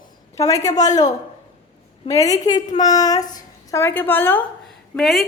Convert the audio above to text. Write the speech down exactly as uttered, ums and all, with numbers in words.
সবাইকে বলো merry Christmas, সবাইকে বলো মেরি।